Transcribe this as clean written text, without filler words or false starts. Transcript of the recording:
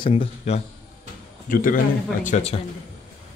अंदर जा, जूते पहने। अच्छा।